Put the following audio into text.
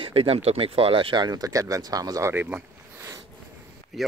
Hogy nem tudok még fa alá állni, ott a kedvenc fám az arrébb van. Ugye.